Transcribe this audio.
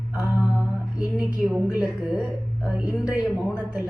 இன்னைக்கு உங்களுக்கு இன்றைய மௌனத்தில்.